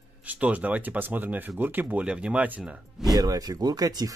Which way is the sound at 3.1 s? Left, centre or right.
Right.